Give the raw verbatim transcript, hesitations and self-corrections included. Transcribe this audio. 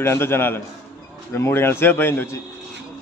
ఎంత జనాలు, ఇప్పుడు మూడు గంటల సేపు అయింది వచ్చి.